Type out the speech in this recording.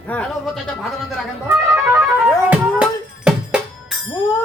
হ্যাঁ। হ্যালো, ও চাচা ভাত রান্ধে রাখেন তো। এ মুই।